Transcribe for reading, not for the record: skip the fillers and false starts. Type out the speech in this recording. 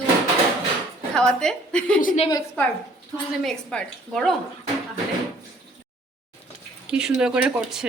খাওয়াতে। ঠুসনে expert. ঠুসনে expert. গরম, আহারে। কি সুন্দর করে করছে।